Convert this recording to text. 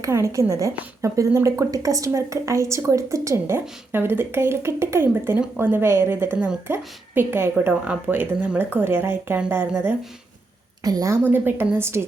കാണിക്കുന്നത്. അപ്പോൾ ഇത് നമ്മുടെ കുട്ടി കസ്റ്റമർക്ക് അയച്ചു കൊടുത്തിട്ടുണ്ട്. അവരിത് കയ്യിൽ കിട്ടിക്കഴിയുമ്പോഴത്തേനും ഒന്ന് വെയർ ചെയ്തിട്ട് നമുക്ക് പിക്കായിക്കോട്ടോ. അപ്പോൾ ഇത് നമ്മൾ കൊറിയർ അയക്കാണ്ടായിരുന്നത് എല്ലാം ഒന്ന് പെട്ടെന്ന് സ്റ്റിച്ച്.